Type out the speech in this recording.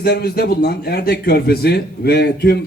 Denizlerimizde bulunan Erdek Körfezi ve tüm